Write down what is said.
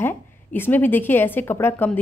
है। इसमें भी देखिए ऐसे कपड़ा कम।